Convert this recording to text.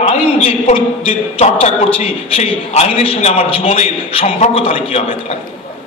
আইন যে চর্চা করছি সেই আইনের সঙ্গে আমার জীবনের সম্পর্ক তাহলে কীভাবে থাকে?